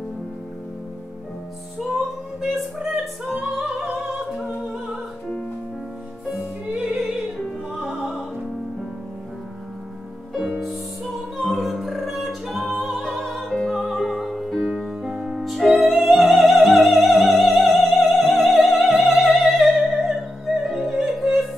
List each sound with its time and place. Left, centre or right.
2.4 s music: centre
3.5 s opera: centre
6.3 s music: centre
7.8 s music: centre
11.3 s music: centre
17.6 s opera: centre
20.8 s yodeling: centre